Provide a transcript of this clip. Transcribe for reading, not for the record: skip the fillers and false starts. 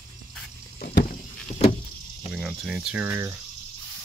Moving on to the interior.